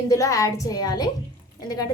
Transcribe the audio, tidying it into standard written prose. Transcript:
ఇందులో యాడ్ చేయాలి. ఎందుకంటే